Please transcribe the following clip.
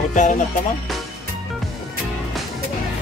Kutsara na tamang.